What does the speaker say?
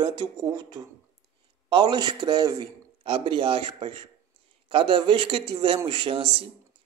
O culto. Paulo escreve, abre aspas, cada vez que tivermos chance,